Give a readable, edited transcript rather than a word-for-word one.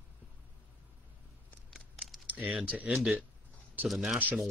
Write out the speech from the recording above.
And to end it to the National.